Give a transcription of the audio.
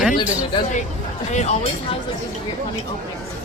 Live in the desert. And it always has like this weird funny opening.